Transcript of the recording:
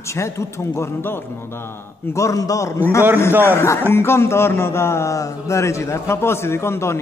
C'è tutto un contorno da... Un contorno. Un contorno. Un contorno da recitare. A proposito di contorni,